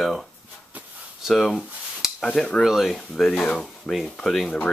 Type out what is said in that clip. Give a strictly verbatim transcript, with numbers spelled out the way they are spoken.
So I didn't really video me putting the rear.